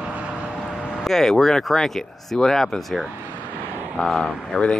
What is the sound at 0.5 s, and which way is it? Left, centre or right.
Vehicle, centre.